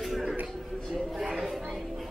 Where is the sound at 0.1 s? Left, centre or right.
Centre.